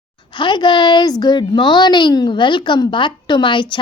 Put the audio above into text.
Hi guys, good morning, welcome back to my.